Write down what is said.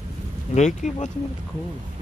Lha iki apa sing teko?